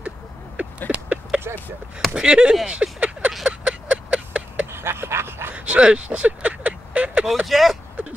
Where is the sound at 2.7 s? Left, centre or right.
Centre.